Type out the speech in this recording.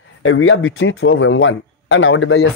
Awia between 12 and 1 ɛna wode bɛyɛ.